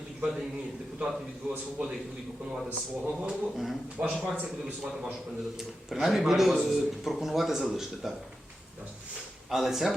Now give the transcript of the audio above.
Будуть введені депутати від ВО «Свободи», які будуть пропонувати свого голову. Мгм. Ваша фракція буде висувати вашу кандидатуру. Я Принаймні буде правильно вас зрозумів? пропонувати залишити, так. Ясно. Але це